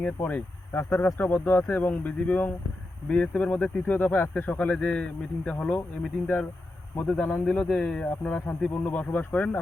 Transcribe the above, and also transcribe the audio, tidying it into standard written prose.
এর পরে রাস্তার কাজটাও বন্ধ আছে এবং বিজিবি এবং বিএসএফ এর মধ্যে তৃতীয় দফায় আজকে সকালে যে মিটিংটা হলো, এই মিটিংটার মধ্যে জানান দিল যে আপনারা শান্তিপূর্ণ বসবাস করেন।